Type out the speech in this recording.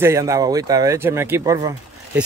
Sí, ahí andaba agüita, écheme aquí, porfa.